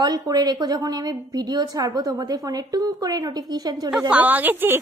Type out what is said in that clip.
All করে রেখো, যখনই আমি ভিডিও ছাড়বো তোমাদের ফোনে টুং করে নোটিফিকেশন চলে যাবে। পাওয়া গেছে।